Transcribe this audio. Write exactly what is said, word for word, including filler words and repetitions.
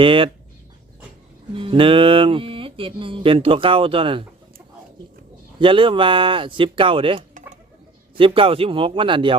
จ็ด หนึ่ง เจ็ดหนึ่ง เป็นตัวเก้าตัวนั้น อย่าลืมว่าสิบเก้าเด้ สิบเก้าสิบหกมันอันเดียว